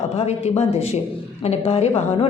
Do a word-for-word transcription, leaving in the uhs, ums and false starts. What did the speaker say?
અભાવે તે બંધ છે અને ભારે વાહનો.